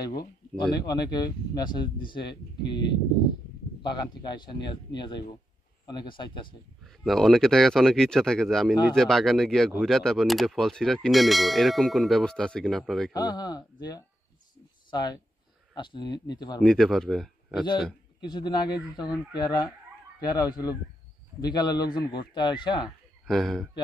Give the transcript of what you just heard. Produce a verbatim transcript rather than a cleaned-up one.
যাইবো। অনেক অনেকে মেসেজ দিছে কি বাগান থেকে আইসা নিয়ে নিয়ে যাইবো, অনেকে চাইতেছে। না, অনেকে দেখা গেছে অনেক ইচ্ছা থাকে যে আমি নিজে হ্যাঁ, হ্যাঁ। বাগানে গিয়ে ঘুরে তারপর নিজে ফল ছিঁড়া কিনে নেব, এরকম কোন ব্যবস্থা আছে কিনা আপনার এখানে? হ্যাঁ হ্যাঁ, যে চায় আসলে নি- নিতে পারবো। নিতে পারবে। এই যে আচ্ছা। কিছুদিন আগে যখন পেয়ারা পেয়ারা হয়েছিল, বিকালে লোকজন ঘুরতে আসা। হ্যাঁ হ্যাঁ।